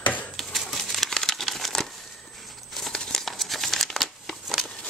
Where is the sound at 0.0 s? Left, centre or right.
Left.